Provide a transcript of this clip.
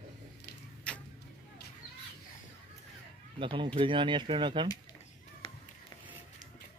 ଦେଖୁନ୍, ଘୁରିକିନା ଆନି ଆସିଲେନ ଏଖେନ୍।